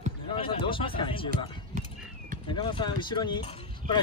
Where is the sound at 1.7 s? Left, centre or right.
Right.